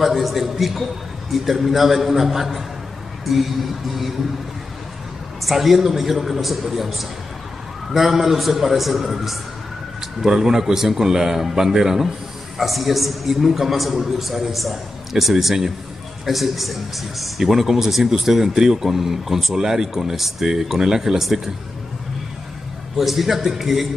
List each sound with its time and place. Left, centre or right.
0.0 s a man's voice: centre
5.4 s a man's voice: centre
22.9 s speech: centre